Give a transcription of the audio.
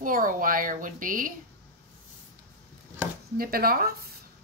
Floral wire would be. Nip it off.